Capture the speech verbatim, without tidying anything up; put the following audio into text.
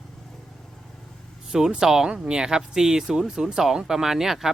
ศูนย์สองเนี่ยครับ สี่ศูนย์ศูนย์สอง ประมาณเนี้ยครับ